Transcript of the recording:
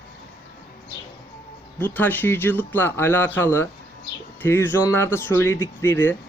Bu taşıyıcılıkla alakalı televizyonlarda söyledikleri.